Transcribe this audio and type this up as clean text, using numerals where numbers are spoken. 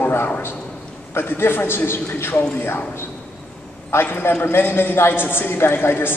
Hours. But the difference is you control the hours. I can remember many, many nights at Citibank, I just